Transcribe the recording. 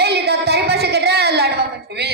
લઈ લીધા. તારી પાસે કેટલા લાડવા બચ્યા? 20.